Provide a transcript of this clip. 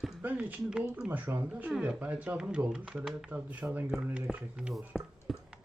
Bence içini doldurma şu anda. Şey yap, etrafını doldur. Şöyle etraf dışarıdan görünecek şekilde olsun.